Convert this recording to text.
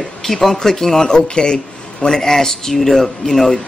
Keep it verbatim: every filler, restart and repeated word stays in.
Keep on clicking on OK when it asks you to, you know,